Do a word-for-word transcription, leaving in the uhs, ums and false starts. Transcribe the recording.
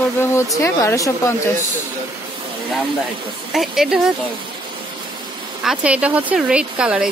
পড়বে হচ্ছে বারোশো পঞ্চাশ। এটা হচ্ছে, আচ্ছা এটা হচ্ছে রেড কালার।